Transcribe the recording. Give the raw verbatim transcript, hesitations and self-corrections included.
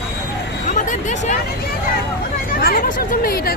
আমাদের দেশে ভালোবাসার জন্য এটা।